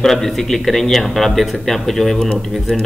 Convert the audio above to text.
पर आप जैसे क्लिक करेंगे यहाँ पर आप देख सकते हैं आपका जो है वो नोटिफिकेशन।